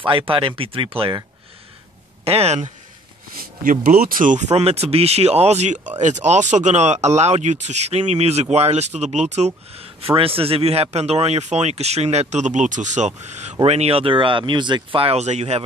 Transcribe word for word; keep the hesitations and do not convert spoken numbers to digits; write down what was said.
iPod M P three player. And your Bluetooth from Mitsubishi, also, it's also gonna allow you to stream your music wireless through the Bluetooth. For instance, if you have Pandora on your phone, you can stream that through the Bluetooth. So, or any other, uh, music files that you have.